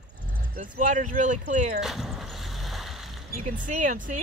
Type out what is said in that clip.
This water's really clear. You can see them, see?